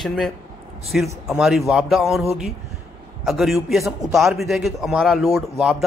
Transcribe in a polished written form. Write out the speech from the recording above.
में सिर्फ हमारी वापडा ऑन होगी। अगर यूपीएस हम उतार भी देंगे तो हमारा लोड वापडा।